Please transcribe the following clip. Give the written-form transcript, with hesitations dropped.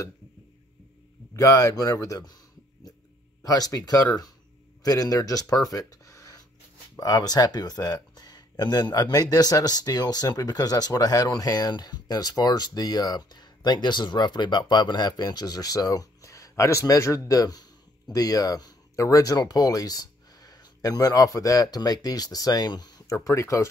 Guide, whenever the high-speed cutter fit in there just perfect, I was happy with that. And then I made this out of steel simply because that's what I had on hand. And as far as the, I think this is roughly about 5.5 inches or so. I just measured the original pulleys and went off of that to make these the same or pretty close.